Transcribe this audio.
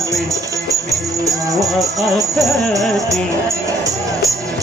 من وقفاتي.